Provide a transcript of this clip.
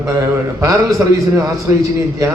Parallel സർവീസിനെ ആശ്രയിച്ച് ഇനി.